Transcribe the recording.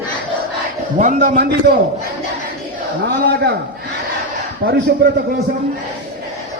100 మందితో నాలాగా పరిశుభ్రత కోసం.